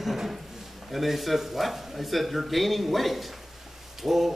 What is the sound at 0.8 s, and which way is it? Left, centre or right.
A man's voice, centre.